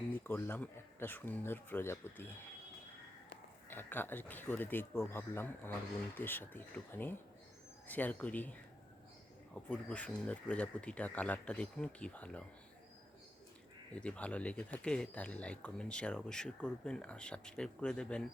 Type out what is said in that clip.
করলাম একটা সুন্দর প্রজাপতি। একা আর কি করে দেখবো ভাবলাম আমার বন্ধুদের সাথে একটুখানি শেয়ার করি। অপূর্ব সুন্দর প্রজাপতিটা, কালারটা দেখুন কি ভালো। যদি ভালো লেগে থাকে তাহলে like, comment, share অবশ্যই করবেন আর সাবস্ক্রাইব করে দেবেন।